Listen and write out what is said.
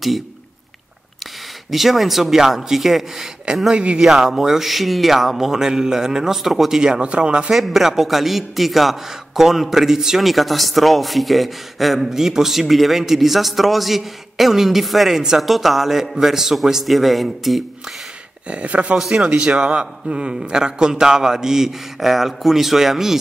Diceva Enzo Bianchi che noi viviamo e oscilliamo nel nostro quotidiano tra una febbre apocalittica con predizioni catastrofiche di possibili eventi disastrosi e un'indifferenza totale verso questi eventi. Fra Faustino diceva, raccontava di alcuni suoi amici.